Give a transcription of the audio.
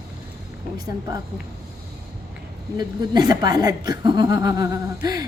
Pawisan pa ako. Nudgud na sa palad ko.